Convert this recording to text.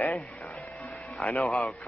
Eh? I know how